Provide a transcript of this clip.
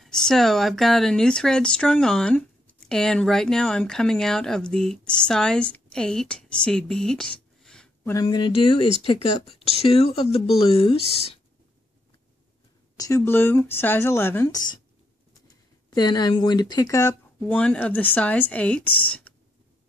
So I've got a new thread strung on, and right now I'm coming out of the size 8 seed beads. What I'm going to do is pick up two of the blues, two blue size 11s. Then I'm going to pick up one of the size 8s.